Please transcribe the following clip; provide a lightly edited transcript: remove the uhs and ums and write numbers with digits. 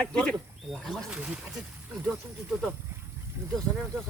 ধরো। আচ্ছা, তুমি দাও, তুমি দাও, দাও। দাও, দাও।